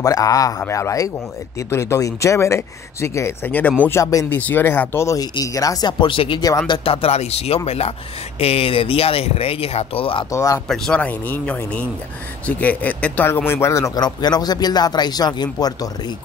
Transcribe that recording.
Ah, me habla ahí con el título y todo bien chévere. Así que, señores, muchas bendiciones a todos y gracias por seguir llevando esta tradición, ¿verdad? De Día de Reyes a todas las personas y niños y niñas. Así que esto es algo muy bueno, que no se pierda la tradición aquí en Puerto Rico.